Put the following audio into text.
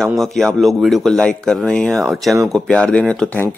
चाहूँगा कि आप लोग वीडियो को लाइक कर रहे हैं और चैनल को प्यार दे रहे हैं, तो thank.